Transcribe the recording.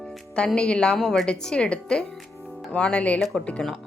தண்ணி இல்லாமல் வடித்து எடுத்து வாணலியில் கொட்டிக்கணும்.